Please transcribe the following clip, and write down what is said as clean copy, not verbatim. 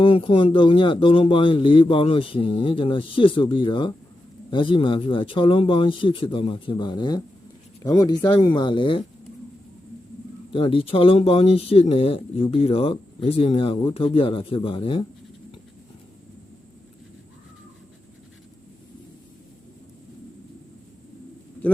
ခွန်3ည3လုံးပေါင်းရင်4ပေါင်းလို့ရှိရင်ကျွန်တော်8ဆိုပြီးတော့ရရှိမှာဖြစ်ပါ6လုံးပေါင်း8ဖြစ်သွားမှာဖြစ်ပါတယ်။ဒါမှမဟုတ်ဒီ size မှာလည်းကျွန်တော်ဒီ6လုံးပေါင်းချင်း8နဲ့ယူပြီးတော့မိတ်ဆွေများကိုထုတ်ပြတာဖြစ်ပါတယ်။